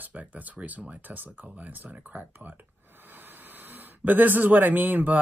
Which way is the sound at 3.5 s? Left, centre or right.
Right.